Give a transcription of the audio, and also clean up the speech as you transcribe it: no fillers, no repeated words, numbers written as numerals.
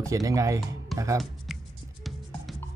เขียนยังไงนะครับ